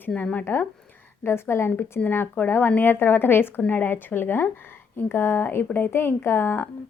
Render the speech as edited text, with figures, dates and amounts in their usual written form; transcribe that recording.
అనమాట. డ్రెస్ భలే అనిపించింది నాకు కూడా. 1 ఇయర్ తర్వాత వేసుకున్నాడు యాక్చువల్గా. ఇంకా ఇప్పుడైతే ఇంకా.